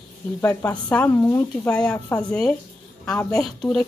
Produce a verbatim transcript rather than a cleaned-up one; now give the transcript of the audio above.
Ele vai passar muito e vai fazer a abertura.